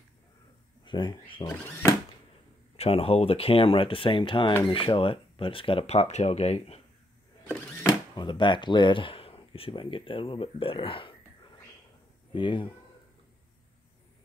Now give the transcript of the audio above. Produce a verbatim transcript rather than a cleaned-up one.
See, so I'm trying to hold the camera at the same time and show it, but it's got a pop tailgate or the back lid. You see if I can get that a little bit better. Yeah.